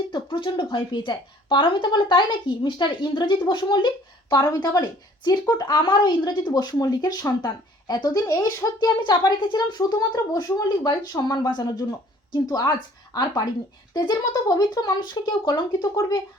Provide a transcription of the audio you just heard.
তো প্রচণ্ড ভয় পেয়ে যায়। পারমিতা বলে, তাই নাকি মিস্টার ইন্দ্রজিৎ বসু মল্লিক? পারমিতা বলে, চিরকুট আমার ও ইন্দ্রজিৎ বসু মল্লিকের সন্তান। এতদিন এই সত্যি আমি চাপা রেখেছিলাম শুধুমাত্র বসু মল্লিক বাড়ির সম্মান বাঁচানোর জন্য, কিন্তু আজ আর পারিনি। তেজের মতো পবিত্র মানুষকে কেউ কলঙ্কিত করবে।